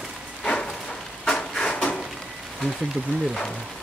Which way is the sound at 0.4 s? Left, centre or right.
Centre.